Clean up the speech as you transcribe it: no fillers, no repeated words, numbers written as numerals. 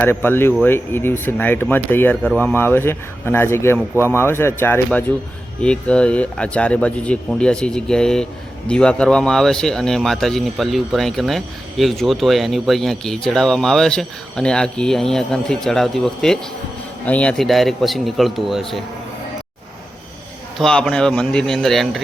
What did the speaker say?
જ્યારે પલ્લી હોય એ દિવસે નાઇટમાં જ તૈયાર કરવામાં આવે છે અને આ જગ્યાએ મૂકવામાં આવે છે. ચારે બાજુ આ ચારે બાજુ જે કુંડિયા છે એ જગ્યાએ દીવા કરવામાં આવે છે અને માતાજીની પલ્લી ઉપર અહીં કને એક જોત હોય, એની ઉપર અહીંયા ઘી ચડાવવામાં આવે છે અને આ ઘી અહીંયા કનથી ચડાવતી વખતે અહીંયાથી ડાયરેક્ટ પછી નીકળતું હોય છે. તો આપણે હવે મંદિરની અંદર એન્ટ્રી.